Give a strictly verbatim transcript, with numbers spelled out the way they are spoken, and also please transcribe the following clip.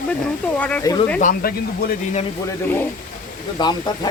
দ্রুত অর্ডার করবেন। এগুলোর দামটা কিন্তু বলে দিন, আমি বলে দেবো, কিন্তু দামটা।